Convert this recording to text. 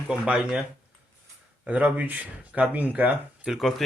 Kombajnie zrobić kabinkę, tylko tu